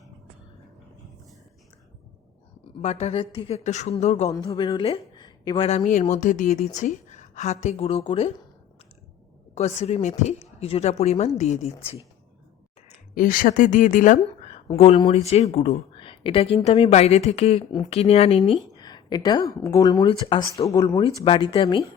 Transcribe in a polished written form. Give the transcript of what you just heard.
বাটারের থেকে একটা সুন্দর গন্ধ বেরোলে এবার আমি এর মধ্যে দিয়ে দিচ্ছি হাতে গুঁড়ো করে কসুরি মেথি কিছুটা পরিমাণ দিয়ে দিচ্ছি। এর সাথে দিয়ে দিলাম গোলমরিচের গুঁড়ো। এটা কিন্তু আমি বাইরে থেকে কিনে আনিনি, এটা গোলমরিচ, আস্ত গোলমরিচ বাড়িতে আমি